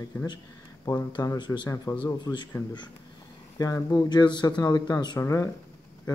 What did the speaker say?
Eklenir. Bu tamir süresi en fazla 30 iş gündür. Yani bu cihazı satın aldıktan sonra.